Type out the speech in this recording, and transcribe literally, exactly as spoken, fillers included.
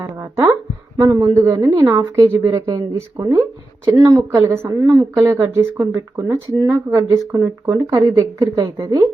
తర్వాత మనం ముందుగానే నేను హాఫ్ కేజీ బీరకాయని తీసుకొని చిన్న ముక్కలుగా, సన్న ముక్కలుగా కట్ చేసుకొని పెట్టుకున్న. చిన్నగా కట్ చేసుకొని పెట్టుకొని కర్రీ దగ్గరికి అవుతుంది.